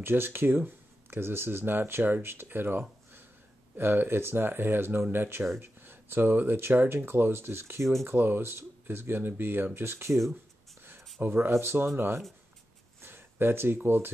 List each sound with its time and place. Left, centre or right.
0.0 s speech: right
8.2 s speech: right
11.1 s speech: right
13.0 s a sound: right
13.8 s speech: right